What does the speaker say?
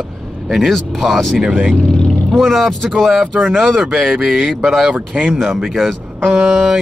and his posse and everything. One obstacle after another, baby. But I overcame them because I